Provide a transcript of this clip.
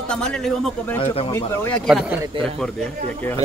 Tamales le íbamos a comer en Chocomil, pero voy aquí a la carretera. 3 por 10 y aquí.